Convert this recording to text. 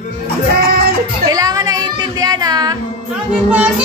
Kailangan na intindihan ah.